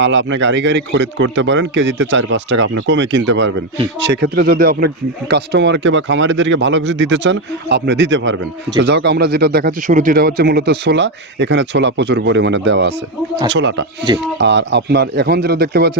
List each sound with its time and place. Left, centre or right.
0.0 s speech: right